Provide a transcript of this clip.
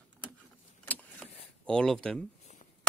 All of them.